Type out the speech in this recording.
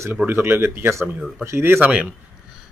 പ്രൊഡ്യൂസറിലേക്ക് എത്തിക്കാൻ ശ്രമിക്കുന്നത്. പക്ഷേ ഇതേ സമയം